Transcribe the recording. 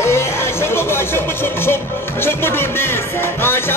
Cäŋ mi gɔaa, cäŋ mi cum cum, cäŋ mi dundi. Ca